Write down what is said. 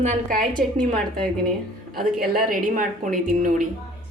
ನಾನು ಕಾಯಿ ಚಟ್ನಿ ಮಾಡ್ತಾಯಿದ್ದೀನಿ, ಅದಕ್ಕೆಲ್ಲ ರೆಡಿ ಮಾಡ್ಕೊಂಡಿದ್ದೀನಿ ನೋಡಿ.